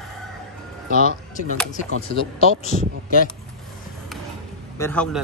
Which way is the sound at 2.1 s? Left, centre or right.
Centre.